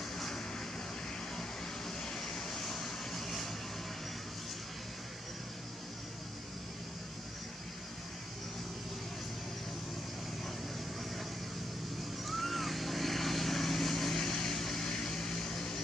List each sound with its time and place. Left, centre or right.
1.9 s vehicle: centre
12.3 s vehicle: centre